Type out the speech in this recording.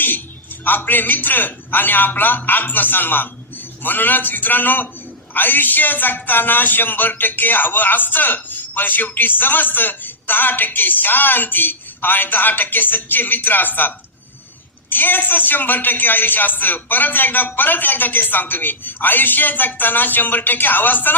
आपले मित्र आणि आपला आत्मसन्मान. म्हणूनच मित्रांनो, आयुष्य जगताना 100% हवं असतं, पण शेवटी समजतं 10% शांती आणि 10% सच्चे मित्र असतात, तेच 100% आयुष्य असतं. परत एकदा, परत एकदा तेच सांगतो मी, आयुष्य जगताना 100% हवं असतं.